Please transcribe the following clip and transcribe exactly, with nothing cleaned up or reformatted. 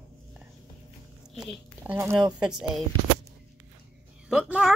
I don't know if it's a bookmark.